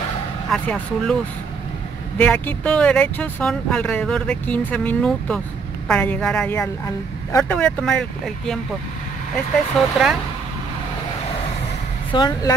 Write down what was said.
Hacia su luz. De aquí todo derecho son alrededor de 15 minutos para llegar ahí al... Ahorita voy a tomar el tiempo. Esta es otra. Son las